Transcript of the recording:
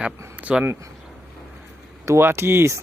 ครับ ส่วน ตัวที่